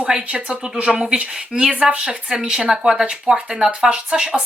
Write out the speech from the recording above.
Słuchajcie, co tu dużo mówić, nie zawsze chce mi się nakładać płachty na twarz. Coś